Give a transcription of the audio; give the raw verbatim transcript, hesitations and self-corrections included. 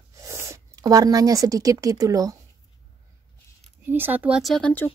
Warnanya sedikit gitu loh. Ini satu aja kan cukup.